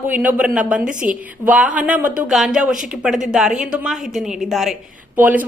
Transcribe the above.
ಇನ್ನೊಬ್ಬರನ್ನ ಬಂಧಿಸಿ ವಾಹನ ಮತ್ತು ಗಾಂಜಾ ವಶಕ್ಕೆ ಪಡೆದಿದ್ದಾರೆ ಎಂದು ಮಾಹಿತಿ ನೀಡಿದ್ದಾರೆ. ಪೊಲೀಸ್.